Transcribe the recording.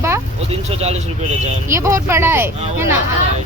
वो 340 रुपये डजन। ये बहुत बड़ा है, है ना?